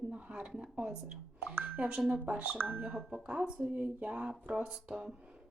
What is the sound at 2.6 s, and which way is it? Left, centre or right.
Speech, right.